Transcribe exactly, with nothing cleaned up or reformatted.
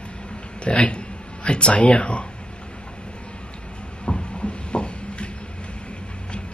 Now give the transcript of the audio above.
这爱爱知影吼。